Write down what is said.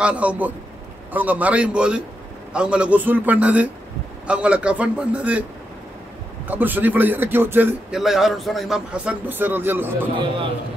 ஆகும்போது, அவங்க மறையும் போது அவங்கள குசூல் பண்ணது, அவங்கள கஃன் பண்ணது, கபர் ஷரீஃபில் இறக்கி வச்சது எல்லாம் யாருன்னு சொன்னா இமாம் ஹசன் பஸ்ர் ரலியல்லாஹு அன்ஹு.